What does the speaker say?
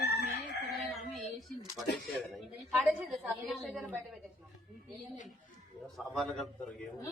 పడేసేది. పడేసేది sir, wastage అని బయట పెట్టేసినాం. సామాన్లు కలుపుతారు ఏమో.